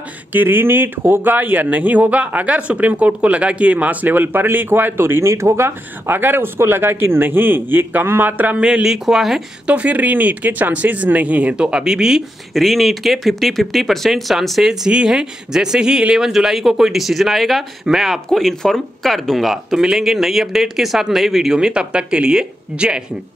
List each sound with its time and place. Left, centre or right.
0.3 s speech: right
8.6 s speech: centre
9.7 s speech: centre